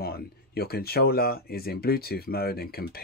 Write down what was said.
On. Your controller is in Bluetooth mode and can